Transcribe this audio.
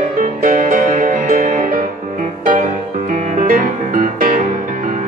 (no speech)